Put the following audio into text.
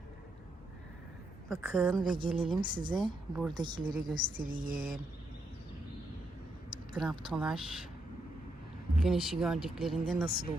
Bakın ve gelelim size buradakileri göstereyim. Graptolar güneşi gördüklerinde nasıl